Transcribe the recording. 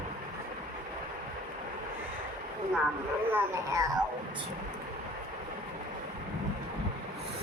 મને આવું છે.